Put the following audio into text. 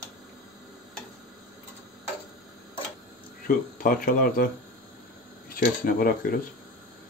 Şu parçalar da içerisine bırakıyoruz.